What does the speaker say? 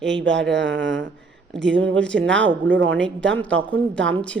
এইবার দিদিমণি বলছে না ওগুলোর অনেক দাম, তখন দাম ছিল।